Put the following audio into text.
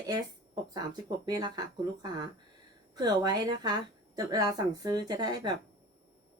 S อก36นี่แหละค่ะคุณลูกค้า เผื่อไว้นะคะจะเวลาสั่งซื้อจะได้แบบ